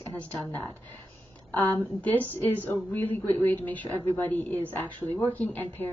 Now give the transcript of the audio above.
and has done that. This is a really great way to make sure everybody is actually working and